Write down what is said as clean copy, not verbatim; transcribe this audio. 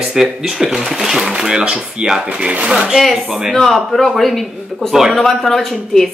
Di solito non ti piacevano quelle là soffiate che fanno schifo a me. No, però quelle mi costavano 99 centesimi.